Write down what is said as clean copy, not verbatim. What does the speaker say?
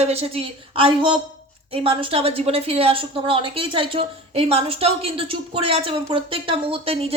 এসেছি। I hope এই মানুষটা আবার জীবনে ফিরে আসুক, তোমরা অনেকেই চাইছো। এই মানুষটাও কিন্তু চুপ করে আছে এবং প্রত্যেকটা মুহূর্তে নিজের।